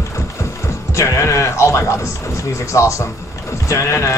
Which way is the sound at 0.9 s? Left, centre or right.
Left.